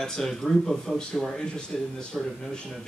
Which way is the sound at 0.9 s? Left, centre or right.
Centre.